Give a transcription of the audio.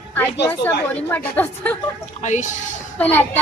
आधी असं बोरिंग वाटत होतं. आयुष. पण आता.